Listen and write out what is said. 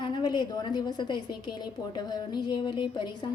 आणवले. 2 दिवस तैसे केले, पोट भरून जेवले. परी.